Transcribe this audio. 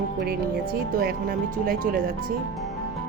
করে নিয়েছি। তো এখন আমি চুলায় চলে যাচ্ছি।